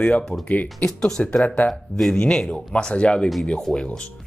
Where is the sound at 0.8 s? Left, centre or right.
Centre.